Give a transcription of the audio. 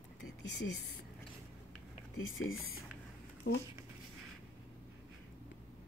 This is.